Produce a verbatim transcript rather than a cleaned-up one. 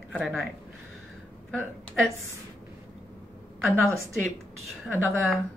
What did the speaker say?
I don't know. But it's another step, another.